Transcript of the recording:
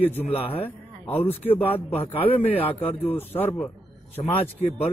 ये जुमला है। और उसके बाद बहकावे में आकर जो सर्व समाज के वर्ग।